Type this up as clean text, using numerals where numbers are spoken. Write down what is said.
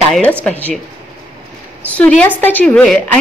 टाळलंच पाहिजे. सूर्यास्ताची वेळ.